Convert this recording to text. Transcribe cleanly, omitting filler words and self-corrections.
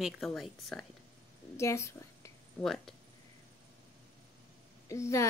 Make the light side? Guess what? What? The